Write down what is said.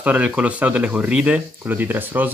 Storia del Colosseo delle Corride, quello di Dressrosa.